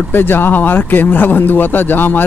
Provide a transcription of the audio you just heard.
पे जहां हमारा कैमरा बंद हुआ था, जहां हमारे।